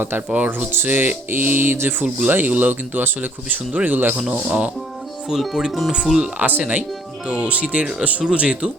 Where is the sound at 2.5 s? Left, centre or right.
Right.